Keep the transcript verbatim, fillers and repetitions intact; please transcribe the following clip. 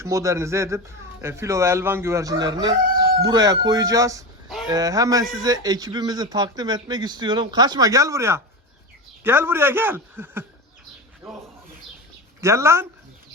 Modernize edip e, filo ve elvan güvercinlerini buraya koyacağız. E, hemen size ekibimizi takdim etmek istiyorum. Kaçma, gel buraya. Gel buraya gel. Gel lan.